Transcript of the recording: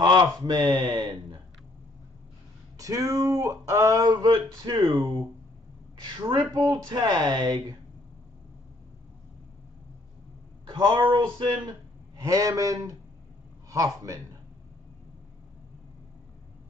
Hoffman. 2 of 2. Triple tag. Karlsson, Hammond, Hoffman.